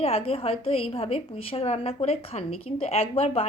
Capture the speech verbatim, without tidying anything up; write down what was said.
আগে হয়তো এইভাবে পুঁই শাক রান্না করে খাননি, কিন্তু একবার।